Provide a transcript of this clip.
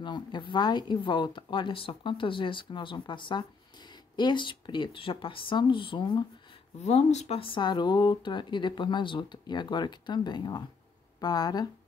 Não, é vai e volta. Olha só quantas vezes que nós vamos passar este preto. Já passamos uma, vamos passar outra e depois mais outra. E agora aqui também, ó. Para.